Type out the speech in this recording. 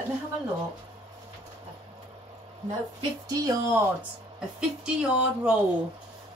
Let me have a look. No, 50 yards. A 50-yard roll.